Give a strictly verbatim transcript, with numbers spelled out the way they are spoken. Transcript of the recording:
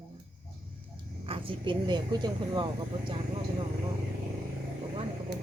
อาจสิเป็นแบบคือจังเพิ่นเว้าก็บ่จักเนาะพี่น้องเนาะ บอกว่านี่ก็บ่